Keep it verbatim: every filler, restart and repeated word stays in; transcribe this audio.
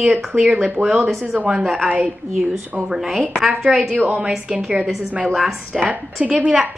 Clear Lip Oil. This is the one that I use overnight. After I do all my skincare, this is my last step to give me that